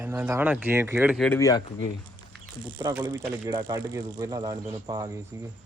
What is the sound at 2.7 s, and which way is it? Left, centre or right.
Speech, centre.